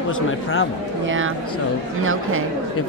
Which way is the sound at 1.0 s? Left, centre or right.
Right.